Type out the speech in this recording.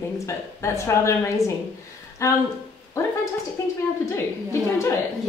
Things, but that's rather amazing. What a fantastic thing to be able to do. Did you enjoy it?